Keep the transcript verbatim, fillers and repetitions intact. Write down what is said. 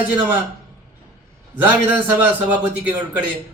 राजीनामा, जा विधानसभा सभापतीकडे.